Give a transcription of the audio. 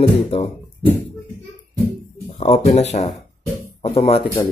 Dito, naka-open na siya automatically.